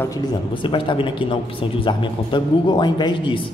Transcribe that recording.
Utilizando. Você vai estar vindo aqui na opção de usar minha conta Google ao invés disso.